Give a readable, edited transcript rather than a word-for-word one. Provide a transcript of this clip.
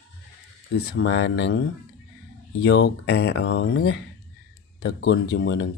គឺស្មើនឹងយក A អងហ្នឹងណាទៅគុណជាមួយនឹង